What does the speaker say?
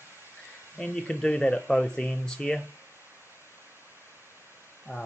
And you can do that at both ends here.